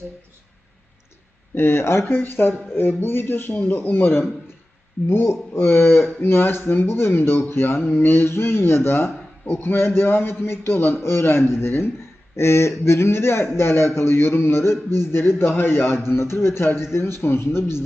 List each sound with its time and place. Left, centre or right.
1.5 s speech: left
3.9 s a man's voice: left